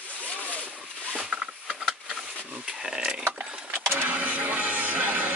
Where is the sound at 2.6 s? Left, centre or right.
Centre.